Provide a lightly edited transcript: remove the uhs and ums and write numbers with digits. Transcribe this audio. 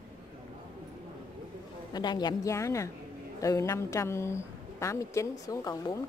Nó đang giảm giá nè, từ 589 xuống còn 4.